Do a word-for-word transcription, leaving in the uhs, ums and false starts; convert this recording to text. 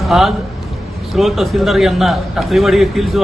आज शिरोळ तहसीलदार यांना टाकळीवाडी येथील जो.